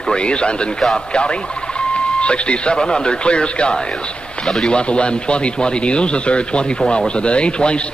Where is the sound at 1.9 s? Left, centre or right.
Left.